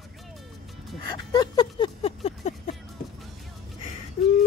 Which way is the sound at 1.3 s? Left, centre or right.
Centre.